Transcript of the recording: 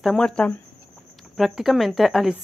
Está muerta. Prácticamente Alice.